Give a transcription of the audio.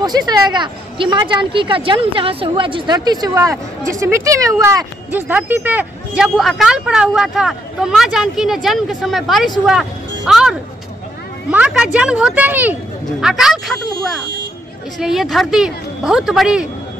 कोशिश रहेगा कि माँ जानकी का जन्म जहाँ से हुआ, जिस धरती से हुआ है, जिस मिट्टी में हुआ है, जिस धरती पे जब वो अकाल पड़ा हुआ था तो माँ जानकी ने जन्म के समय बारिश हुआ और माँ का जन्म होते ही अकाल खत्म हुआ। इसलिए ये धरती बहुत बड़ी।